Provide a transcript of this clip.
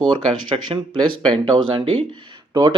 4 construction plus pent house అండి. Total.